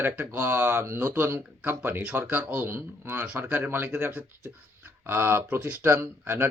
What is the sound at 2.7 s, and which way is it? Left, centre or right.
Speech, right.